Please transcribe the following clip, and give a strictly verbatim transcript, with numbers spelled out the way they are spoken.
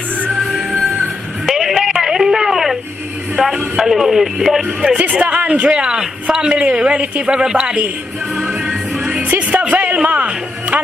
Amen. Amen. Sister Andrea, family, relative, everybody. Sister Velma.